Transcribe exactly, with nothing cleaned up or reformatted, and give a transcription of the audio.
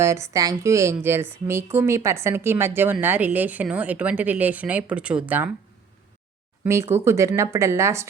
Thank you angels. మీకు మీ పర్సన్కి మధ్య ఉన్న రిలేషను ఎటువంటి రిలేషనో ఇప్పుడు చూద్దాం. మీకు కుదిరినప్పుడల్లా.